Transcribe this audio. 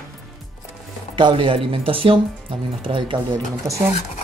Cable de alimentación, también nos trae cable de alimentación.